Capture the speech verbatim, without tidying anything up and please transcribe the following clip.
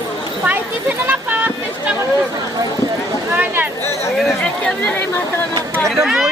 পাইতেছে না, না পাওয়ার চেষ্টা করতেছে।